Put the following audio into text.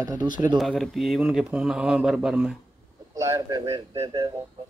था दूसरे दो अगर पिए उनके फोन आवा बार बार में। लायर पे भेजते थे वो।